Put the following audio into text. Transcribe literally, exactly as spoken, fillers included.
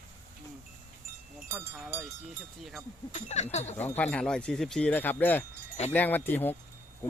อืม พันห้าร้อยสี่สิบสี่ครับ สองพันห้าร้อยสี่สิบสี่นะครับเด้อกับแรงวันที่หกกุม